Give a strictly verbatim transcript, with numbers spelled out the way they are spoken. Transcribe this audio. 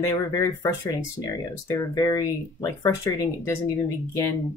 They were very frustrating scenarios. They were very like frustrating. It doesn't even begin.